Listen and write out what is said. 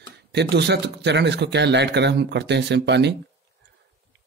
फिर दूसरा चरण इसको क्या है, लाइट गर्म करते हैं इसमें पानी।